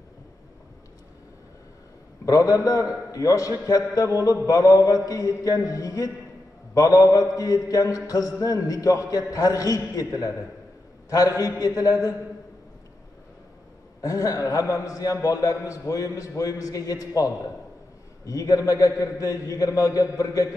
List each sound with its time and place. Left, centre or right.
2.2 s mantra: left
14.0 s mantra: left